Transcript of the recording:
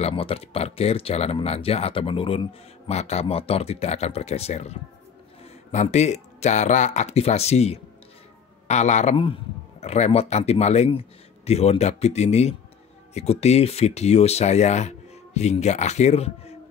Motor diparkir, jalan menanjak atau menurun, maka motor tidak akan bergeser. Nanti cara aktivasi alarm remote anti maling di Honda Beat ini, ikuti video saya hingga akhir.